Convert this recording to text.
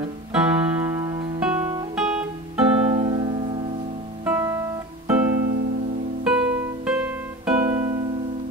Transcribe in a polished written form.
(no speech)